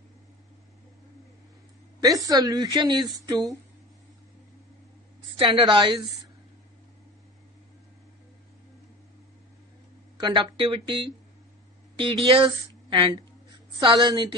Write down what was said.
This solution is to standardize conductivity, TDS and salinity.